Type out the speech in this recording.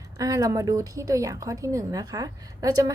เรามาดูที่ตัวอย่างข้อที่ 1 นะคะ เราจะมา